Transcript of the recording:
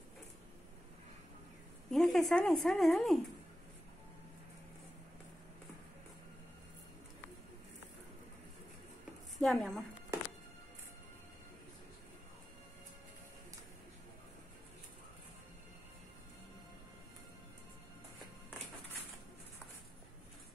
Mira que sale, sale, dale. Ya, mi amor.